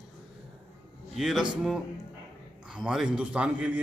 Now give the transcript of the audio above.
ये रस्म हमारे हिंदुस्तान के लिए।